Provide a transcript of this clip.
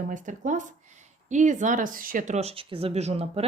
Майстер-клас. І зараз ще трошечки забіжу наперед.